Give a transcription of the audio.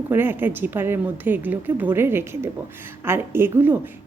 করে একটা জিপারের মধ্যে এগুলোকে ভরে রেখে দেব। আর এগুলো